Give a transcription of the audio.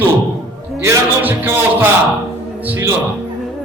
এরকম শিক্ষা ব্যবস্থা ছিল না।